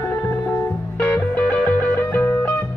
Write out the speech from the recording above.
(no speech)